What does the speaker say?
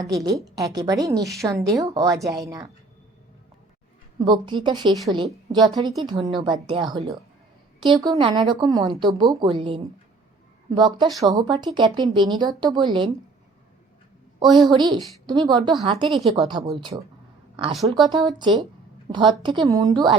গেলে একেবারে নিঃসন্দেহ হওয়া যায় না। বক্তৃতা শেষ হলে যথারীতি ধন্যবাদ দেয়া হলো। কেউ কেউ নানা রকম মন্তব্যও করলেন। বক্তার সহপাঠী ক্যাপ্টেন বেণী দত্ত বললেন, ওহে হরিশ, তুমি বড্ড হাতে রেখে কথা বলছো। আসল কথা হচ্ছে ধর থেকে মুন্ডু।